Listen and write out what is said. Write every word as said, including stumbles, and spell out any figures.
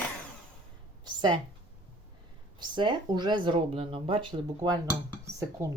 Все. Все уже зроблено. Бачили, буквально секунду.